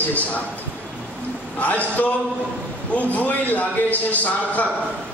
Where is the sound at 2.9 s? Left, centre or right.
Left.